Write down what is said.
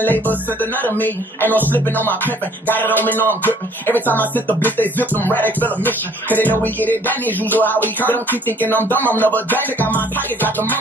Label sent another me. Ain't no slipping on my pimpin'. Got it on me, no I'm gripping. Every time I sit the bliss, they zip them rat, they feel a mission. Cause they know we get it done, it's usual how we come. They don't keep thinking I'm dumb, I'm never done. Check out my pocket, got the money.